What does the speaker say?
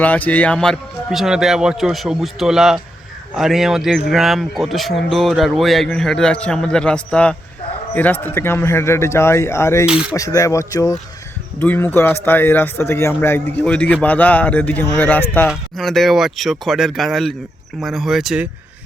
আছে। এই আমার পিছনে দেখা পাচ্ছ সবুজ তোলা, আর এই আমাদের গ্রাম কত সুন্দর। আর ওই একজন হেঁটে যাচ্ছে আমাদের রাস্তা, এই রাস্তা থেকে আমরা হেঁটে হেঁটে যাই। আর এই পাশে দেখা পাচ্ছ দুই মুখো রাস্তা, এই রাস্তা থেকে আমরা একদিকে ওইদিকে বাধা, আর এদিকে আমাদের রাস্তা। এখানে দেখা পাচ্ছ খড়ের গাদা মানে হয়েছে।